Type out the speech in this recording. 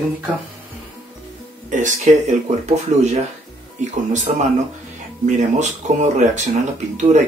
Técnica es que el cuerpo fluya y con nuestra mano miremos cómo reacciona la pintura.